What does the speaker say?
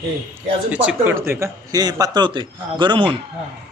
हे अजून हे चिकटते का? हे पातळ होते गरम होऊन. हां.